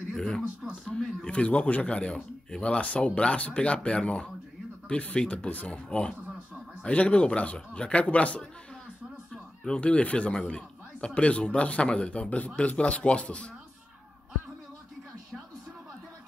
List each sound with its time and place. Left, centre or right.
0.8 s a man's voice: centre
9.7 s a man's voice: left